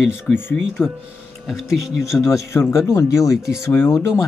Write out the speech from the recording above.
Сюиту. В 1924 году он делает из своего дома.